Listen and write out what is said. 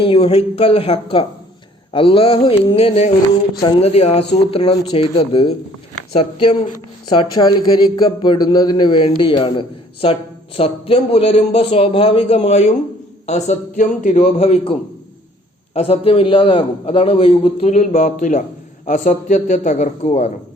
യുഹിക്കൽ hakka, അള്ളാഹു ഇങ്ങനെ ഒരു സംഗതി ആസൂത്രണം ചെയ്തത് സത്യം സാക്ഷാത്കരിക്കപ്പെടുന്നതിന് വേണ്ടിയാണ്. സത്യം പുലരുമ്പോൾ സ്വാഭാവികമായും അസത്യം തിരോഭവിക്കും, അസത്യമില്ലാതാകും. അതാണ് വയുബ്തുലുൽ ബാത്തില, അസത്യത്തെ തകർക്കുവാനും.